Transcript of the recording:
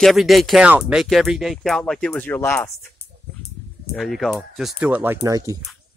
every day count. Make every day count like it was your last. There you go. Just do it like Nike.